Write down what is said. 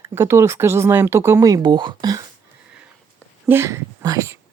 О которых, скажи, знаем только мы и Бог. Не, Мась.